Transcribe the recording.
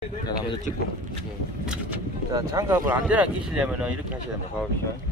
자, 나머지 찍고. 자, 장갑을 안전하게 끼시려면은 이렇게 하셔야 됩니다. 봐보십시오.